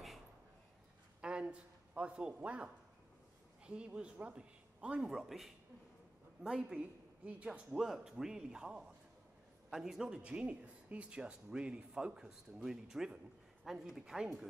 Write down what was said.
And I thought, wow, he was rubbish. I'm rubbish. Maybe he just worked really hard. And he's not a genius. He's just really focused and really driven. And he became good.